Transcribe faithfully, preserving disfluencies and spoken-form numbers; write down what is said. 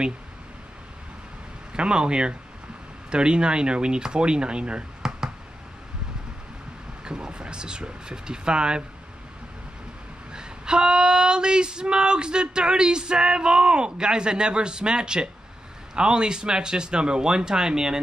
Come on here. thirty-niner. We need forty-niner. Come on, fastest road. fifty-five. Holy smokes, the thirty-seven! Guys, I never smash it. I only smashed this number one time, man. And